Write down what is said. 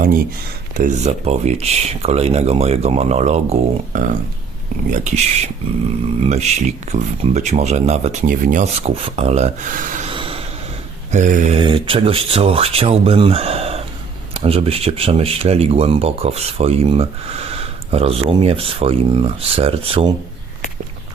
To jest zapowiedź kolejnego mojego monologu, jakiś myśli, być może nawet nie wniosków, ale czegoś, co chciałbym, żebyście przemyśleli głęboko w swoim rozumie, w swoim sercu.